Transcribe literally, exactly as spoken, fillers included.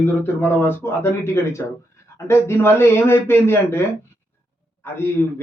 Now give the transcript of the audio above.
తిరుమల వాసుకు అతనికి టికెట్ ఇచ్చారు. అంటే దీనివల్ల ఏమైపోయింది అంటే అది.